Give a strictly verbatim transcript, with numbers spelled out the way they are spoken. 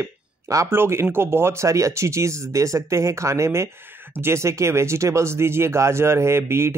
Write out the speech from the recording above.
आप लोग इनको बहुत सारी अच्छी चीज़ दे सकते हैं खाने में, जैसे कि वेजिटेबल्स दीजिए, गाजर है, बीट।